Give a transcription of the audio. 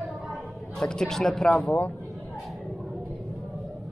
Taktyczne prawo.